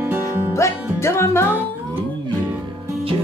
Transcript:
But do I moan? Ooh, yeah.